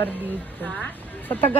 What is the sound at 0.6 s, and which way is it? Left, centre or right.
Speech, left.